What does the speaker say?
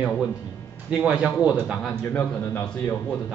有问题。另外像 Word 档案，有没有可能老师也有 Word 档？